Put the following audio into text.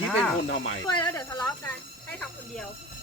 ที่เป็นคนทำไม ช่วยแล้วเดี๋ยวทะเลาะกัน ให้ทำคนเดียว